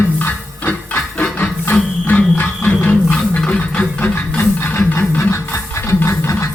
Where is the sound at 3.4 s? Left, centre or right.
Left.